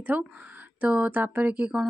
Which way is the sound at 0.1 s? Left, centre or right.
Right.